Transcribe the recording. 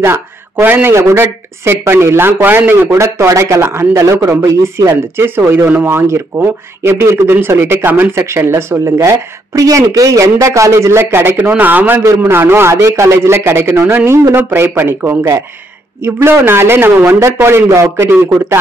தான். குழந்தைங்க கூட செட் பண்ணிடலாம், குழந்தைங்க கூட தொடக்கலாம், அந்த அளவுக்கு ரொம்ப ஈஸியா இருந்துச்சு. ஸோ இது ஒன்று வாங்கியிருக்கோம். எப்படி இருக்குதுன்னு சொல்லிட்டு கமெண்ட் செக்ஷன்ல சொல்லுங்க. பிரியனுக்கு எந்த காலேஜ்ல கிடைக்கணும்னு அவன் விரும்பினானோ அதே காலேஜ்ல கிடைக்கணும்னு நீங்களும் ப்ரே பண்ணிக்கோங்க. இவ்வளோ நாள் நம்ம ஒண்டர் பாலின் பிளாக்கு நீங்க கொடுத்த